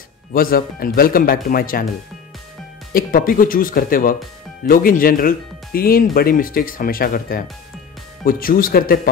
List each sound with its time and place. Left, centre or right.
0.3 s speech: left
2.9 s speech: left